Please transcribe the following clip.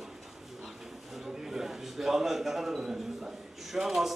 Şu anda ne kadar öğrenciniz var? Şu an.